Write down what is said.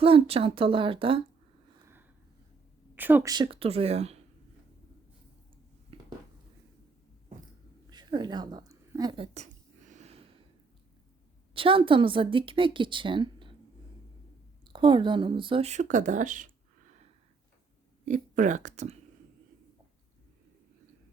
Çantalarda çok şık duruyor. Şöyle alalım. Evet. Çantamıza dikmek için kordonumuzu şu kadar ip bıraktım.